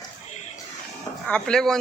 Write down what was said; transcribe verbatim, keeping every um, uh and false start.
आपले कोण?